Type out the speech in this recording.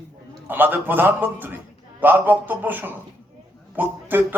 আমাদের প্রধানমন্ত্রী, তার বক্তব্য শুনুন। প্রত্যেকটা।